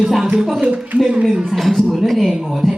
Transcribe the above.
30 ก็คือ 1130 นั่นเองโอ้